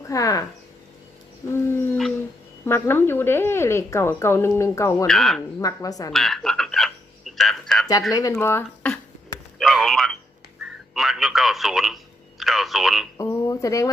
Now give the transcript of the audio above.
ค่ะ มักน้ำอยู่เด้เลขเก่า9119งวดว่าหันมักว่าซั่น จัดจัดจัด จัดเลยแม่นบ่ ก็ผมมักอยู่90 90 โอ้แสดงว่า